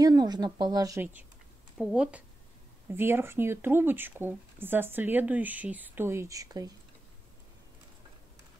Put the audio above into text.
Мне нужно положить под верхнюю трубочку за следующей стоечкой.